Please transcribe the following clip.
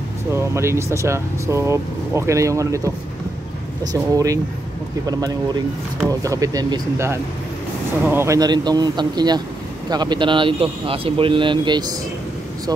So malinis na siya. So okay na yung ano nito. Tapos yung o-ring, okay pa naman yung o-ring. So kakabit na yan guys, tindahan. So okay na rin tong tangki niya. Kakabit na natin to. Assemble na yan guys. So